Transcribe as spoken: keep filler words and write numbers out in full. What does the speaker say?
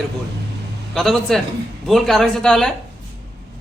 ভুল। কথা বলছেন, ভুল কার হয়েছে তাহলে?